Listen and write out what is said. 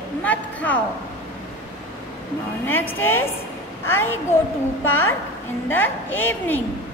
मत खाओ। Now next is I go to park in the evening.